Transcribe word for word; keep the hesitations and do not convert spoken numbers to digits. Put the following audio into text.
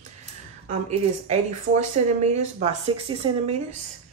Um, it is eighty-four centimeters by sixty centimeters.